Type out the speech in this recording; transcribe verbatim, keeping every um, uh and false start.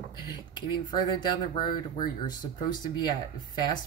Getting further down the road where you're supposed to be at fast.